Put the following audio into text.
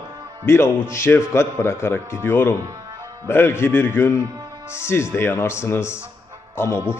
bir avuç şefkat bırakarak gidiyorum. Belki bir gün siz de yanarsınız ama bu